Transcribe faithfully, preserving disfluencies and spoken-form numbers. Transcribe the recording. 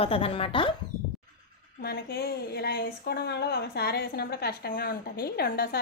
అనమాట. మనకి ఇలా వేసుకోవడం వల్ల ఒకసారి వేసినప్పుడు కష్టంగా ఉంటుంది, రెండోసారి.